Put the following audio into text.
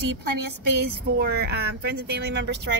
See plenty of space for friends and family members to ride.